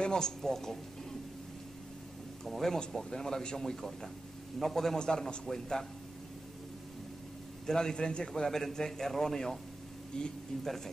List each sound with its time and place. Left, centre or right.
0.0 s a man's voice: centre
2.4 s a man's voice: centre
4.9 s a man's voice: centre
7.6 s a man's voice: centre